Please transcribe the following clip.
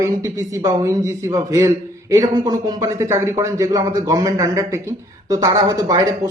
NTPC বা ONGC বা ভেল, এইরকম কোনো কোম্পানিতে চাকরি করেন যেগুলো আমাদের গভর্নমেন্ট আন্ডারটেকিং, তো তারা হয়তো বাইরে।